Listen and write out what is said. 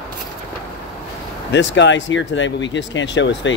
This guy's here today, but we just can't show his face.